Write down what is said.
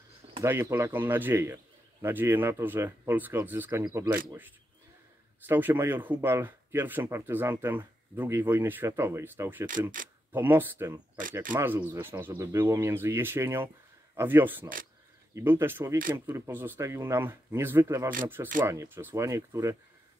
Daje Polakom nadzieję. Nadzieję na to, że Polska odzyska niepodległość. Stał się major Hubal pierwszym partyzantem II wojny światowej. Stał się tym pomostem, tak jak marzył zresztą, żeby było, między jesienią a wiosną. I był też człowiekiem, który pozostawił nam niezwykle ważne przesłanie. Przesłanie, które